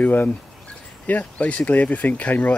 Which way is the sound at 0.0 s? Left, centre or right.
Left.